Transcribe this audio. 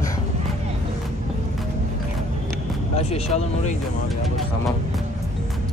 Ben şu eşyaların oraya gidiyorum abi ya. Tamam.